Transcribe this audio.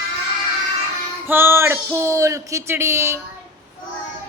ફળ, ફૂલ, ખીચડી.